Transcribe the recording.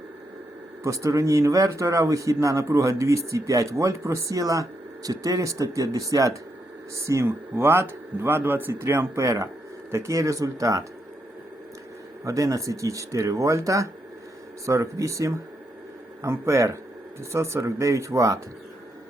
По стороні інвертора вихідна напруга 205 вольт просіла, 457 Вт, 2,23 ампера. Такий результат. 11,4 вольта, 48 ампер, 549 Вт.